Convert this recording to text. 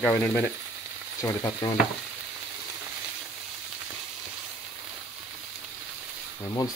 Go in a minute. Two-handed pad grinder. And once